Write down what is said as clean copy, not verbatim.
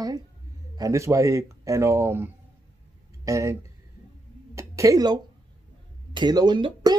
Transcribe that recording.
And this right here, and Kalo in the